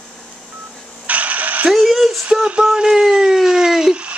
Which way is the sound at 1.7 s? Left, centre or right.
Centre.